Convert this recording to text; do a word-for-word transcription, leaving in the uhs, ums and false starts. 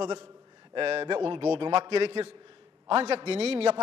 E, ve onu doldurmak gerekir. Ancak deneyim yapar.